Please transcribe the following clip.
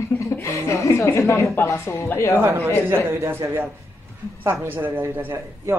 Se on se namupala sulle. Johanna voi lisätä yhden asian vielä. Saanko lisätä vielä yhden asian? Joo.